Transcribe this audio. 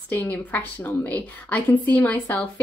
Impression on me. I can see myself.